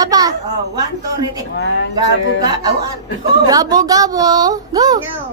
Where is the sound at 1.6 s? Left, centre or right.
Left.